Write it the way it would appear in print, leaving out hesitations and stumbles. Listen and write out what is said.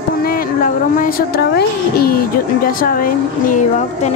Poner la broma esa otra vez y yo, ya sabes, y va a obtener.